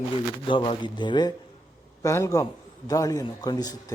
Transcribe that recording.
ವಿರುದ್ಧವಾಗಿದ್ದೇವೆ. ಪಹಲ್ಗಾಮ್ ದಾಳಿಯನ್ನು ಖಂಡಿಸುತ್ತೇವೆ.